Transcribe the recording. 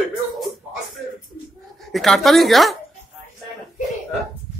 ये काटता नहीं क्या?